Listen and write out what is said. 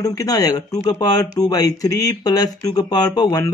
कितना हो जाएगा 2 का power 2/3 plus 2 का पावर पर 1।